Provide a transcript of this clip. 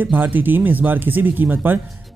भारतीय टीम इस बार किसी भी कीमत पर।